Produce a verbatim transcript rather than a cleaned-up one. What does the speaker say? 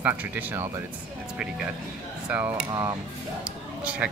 It's not traditional, but it's it's pretty good. So um, check.